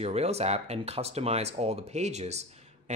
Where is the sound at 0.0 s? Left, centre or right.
Right.